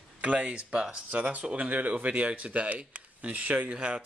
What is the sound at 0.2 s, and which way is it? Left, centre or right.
Speech, right.